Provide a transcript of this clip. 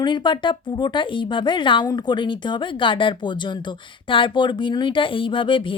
বিনুনির পাটটা পুরোটা এইভাবে রাউন্ড করে নিতে হবে গার্ডার পর্যন্ত। তারপর বিনুনিটা এইভাবে।